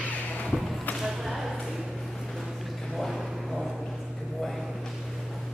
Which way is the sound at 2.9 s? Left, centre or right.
Centre.